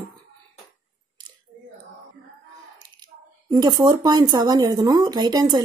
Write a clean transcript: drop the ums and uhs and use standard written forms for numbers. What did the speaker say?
இங்கே 4.7 எழுதணும். Right hand side.